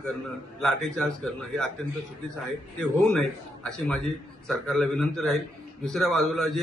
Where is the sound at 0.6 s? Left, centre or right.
Centre.